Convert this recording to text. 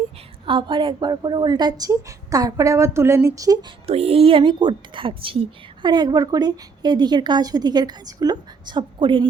আবার একবার করে উল্টাচ্ছি, তারপরে আবার তুলে নিচ্ছি। তো এই আমি করতে থাকছি, আর একবার করে এদিকের কাজ ওদিকের কাজগুলো সব করে নিচ্ছি।